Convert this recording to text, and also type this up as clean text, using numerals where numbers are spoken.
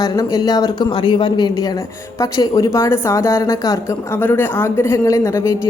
കാരണം എല്ലാവർക്കും അറിയുവാൻ വേണ്ടിയാണ്. പക്ഷേ ഒരുപാട് സാധാരണക്കാർക്കും അവരുടെ ആഗ്രഹങ്ങളെ നിറവേറ്റി.